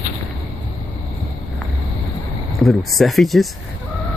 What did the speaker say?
Little savages.